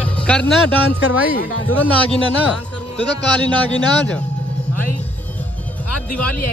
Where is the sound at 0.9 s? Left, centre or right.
Left.